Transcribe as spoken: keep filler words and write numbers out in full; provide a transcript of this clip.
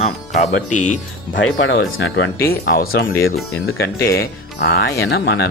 కాబట్టి భయపడవలసినటువంటి అవసరం లేదు. ఎందుకంటే ఆయన మన.